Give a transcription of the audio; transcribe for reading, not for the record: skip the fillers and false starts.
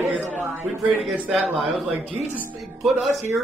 We prayed against that lie. I was like, Jesus put us here.